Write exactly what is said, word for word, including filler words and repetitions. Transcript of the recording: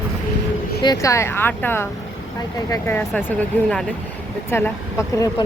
हे काय आटा, काय काय काय काय असं सगळं घेऊन आले. तर चला, बकरं पण.